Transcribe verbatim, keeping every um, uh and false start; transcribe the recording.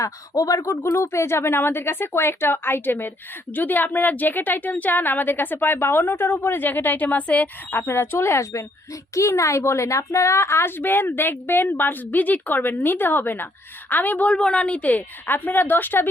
ওভারকোটগুলোও পেয়ে যাবেন আমাদের কাছে কয়েকটা আইটেমের। যদি আপনারা জ্যাকেট আইটেম চান, আমাদের কাছে প্রায় বাউন্নটার উপরে জ্যাকেট আইটেম আছে, আপনারা চলে আসবেন। কি নাই বলেন, আপনারা আসবেন, দেখবেন বা ভিজিট করবেন, নিতে হবে না। আমি বলবো না নিতে, আপনারা দশটা।